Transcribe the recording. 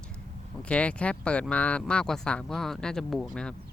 โอเค แค่เปิดมามากกว่า 3 ก็น่าจะบวกนะครับ